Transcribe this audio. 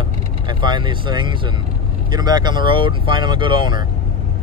I find these things and get them back on the road and find them a good owner.